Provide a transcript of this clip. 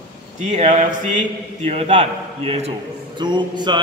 DLFC 第二弹业主主。